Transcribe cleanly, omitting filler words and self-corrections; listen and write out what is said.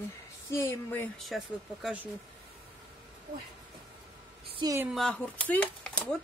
Сеем мы, сейчас вот покажу. Ой. Сеем мы огурцы. Вот.